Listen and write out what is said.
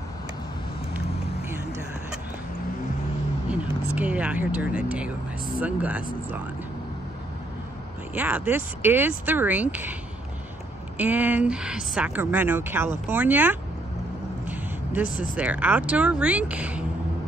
And, you know, skated out here during the day with my sunglasses on. But yeah, this is the rink in Sacramento, California. This is their outdoor rink.